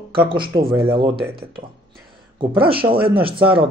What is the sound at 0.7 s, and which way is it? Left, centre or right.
Speech, right.